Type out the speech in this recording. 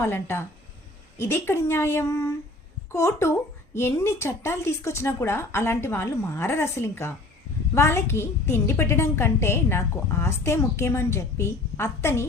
కావాలంట. ఇదెక్కడి న్యాయం? కోర్టు ఎన్ని చట్టాలు తీసుకొచ్చినా కూడా అలాంటి వాళ్ళు మారరు అసలు. ఇంకా వాళ్ళకి తిండి పెట్టడం కంటే నాకు ఆస్తే ముఖ్యమని చెప్పి అత్తని.